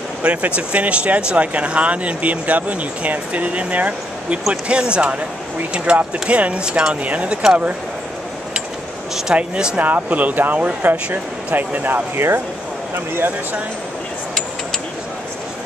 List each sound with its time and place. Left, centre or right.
0.2 s speech: right
9.3 s speech: right
9.8 s speech: right